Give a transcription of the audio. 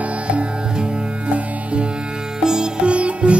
(no speech)